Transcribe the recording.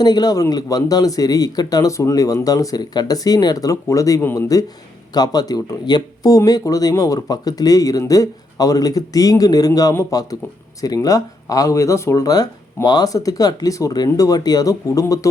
பிரச்சனைகள் அவங்களுக்கு வந்தாலும் சரி, இக்கட்டான சூழ்நிலை வந்தாலும் சரி, கடைசி நேரத்தில் குலதெய்வம் வந்து காப்பாற்றி விட்டுரும். எப்போவுமே குலதெய்வம் அவர் பக்கத்திலே இருந்து அவர்களுக்கு தீங்கு நெருங்காமல் பார்த்துக்கும். சரிங்களா? ஆகவே தான் சொல்கிறேன், மாதத்துக்கு அட்லீஸ்ட் ஒரு 2 வாட்டியாவது குடும்பத்தோடு.